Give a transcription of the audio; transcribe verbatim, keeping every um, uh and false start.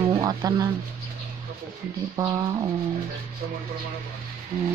Tanan. Di ba? Oh. Oh.